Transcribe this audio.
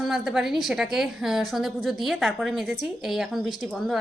মাজতে পারিনি, সেটাকে সন্ধে পুজো দিয়ে তারপরে মেজেছি। এই এখন বৃষ্টি বন্ধ।